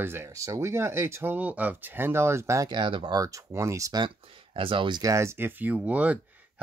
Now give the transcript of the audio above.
There. So we got a total of $10 back out of our 20 spent. As always, guys, if you would